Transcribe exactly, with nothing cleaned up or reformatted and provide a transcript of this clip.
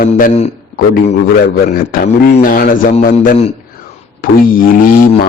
Sampanthan coating கொடுக்குறாரு பாருங்க. தமிழ் ஞான சம்பந்தன் பொய்யிலி.